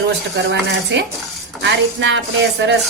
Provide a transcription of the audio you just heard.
Roast કરવાના છે. આ રીતના આપણે સરસ.